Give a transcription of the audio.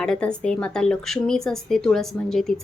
वाढत असते. माता लक्ष्मीच असते तुळस म्हणजे तिचं.